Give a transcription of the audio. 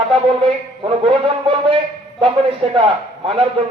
মাতা বলবে, কোন গুরুজন বলবে, তখনই সেটা মানার জন্য।